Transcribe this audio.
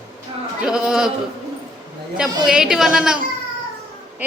Joke చెప్పు. 81 అన్నావు.